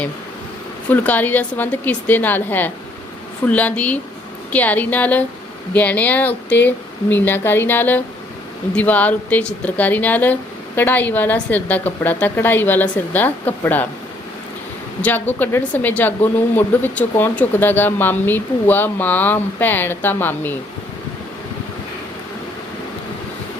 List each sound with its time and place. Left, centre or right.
0.9 s a woman's voice: centre
15.0 s a woman's voice: centre